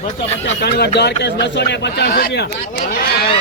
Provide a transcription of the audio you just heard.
250 ત્રણ વાર દ્વારકેશ, 250 રૂપિયા.